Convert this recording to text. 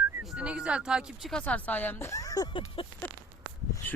İşte ne güzel takipçi kasar sayemde.